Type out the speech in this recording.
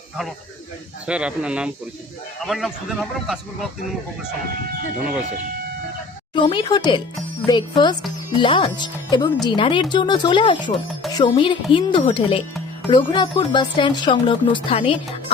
Dharmatala. Sir, আপনার নাম পরিচয়? আমার নাম সুদেব হাবরম, কাশীপুর ব্লক তৃণমূল কংগ্রেস সভাপতি। ধন্যবাদ sir. Samir hotel, breakfast, lunch এবং ডিনারের জন্য চলে আসুন সমীর হিন্দু হোটেলে, রঘুনাথপুর বাসস্ট্যান্ড সংলগ্ন স্থানে।